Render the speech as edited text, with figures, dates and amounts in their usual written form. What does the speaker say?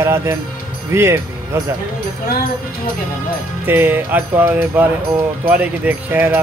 آہدن وی آئی پی غزل۔ تے اڄ تہاݙے بارے، او تہاݙے کیتے ہک شاعر۔